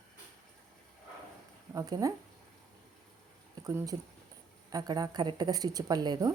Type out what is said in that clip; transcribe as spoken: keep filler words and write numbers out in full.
ఓకేనా? కొంచెం అక్కడ కరెక్ట్గా స్టిచ్ పడలేదు.